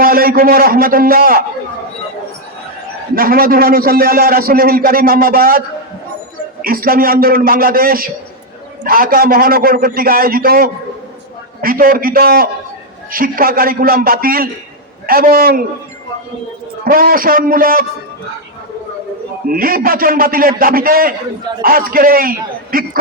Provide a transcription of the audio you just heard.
আলাইকুম ওয়া রাহমাতুল্লাহ। নাহমাদুহু ওয়া নুসাল্লি আলা রাসূলিহিল কারীম, আম্মা বাদ। ইসলামী আন্দোলন বাংলাদেশ ঢাকা মহানগর কর্তৃক আয়োজিত বিতর্কিত শিক্ষা কারিকুলাম বাতিল এবং প্রহসনমূলক নির্বাচন বাতিলের দাবিতে আজকের এই বিক্ষোভ।